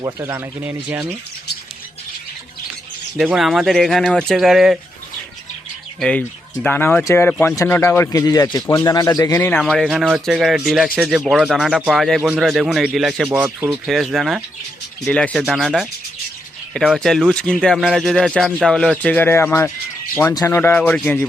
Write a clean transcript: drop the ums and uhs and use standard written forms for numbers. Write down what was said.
বস্তা দানা কিনে এনেছি আমি। দেখুন আমাদের এখানে হচ্ছে গারে এই দানা হচ্ছে এবারে 55 টাকা করে কেজি যাচ্ছে। কোন দানাটা দেখে নিন। আমার এখানে হচ্ছে এবারে ডিলাক্সের যে বড় দানাটা পাওয়া যায় বন্ধুরা, দেখুন এই ডিলাক্সের বড় পুরো ফ্রেশ দানা, ডিলাক্সের দানাটা। এটা হচ্ছে লুজ কিনতে আপনারা যদি চান তাহলে হচ্ছে এবারে আমার 55 টাকা করে কেজি।